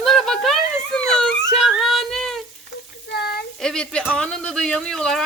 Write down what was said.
Bunlara bakar mısınız? Şahane. Çok güzel. Evet ve anında da yanıyorlar.